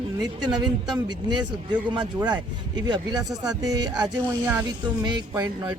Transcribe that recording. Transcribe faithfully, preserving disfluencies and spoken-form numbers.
નિત્ય નવીનતમ બિઝનેસ ઉદ્યોગોમાં જોડાય એવી અભિલાષા સાથે આજે હું અહીંયા આવી તો મેં એક પોઈન્ટ.